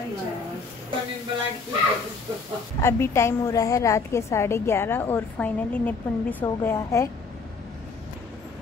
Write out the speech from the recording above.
अभी टाइम हो रहा है रात के 11:30 और फाइनली निपुण भी सो गया है।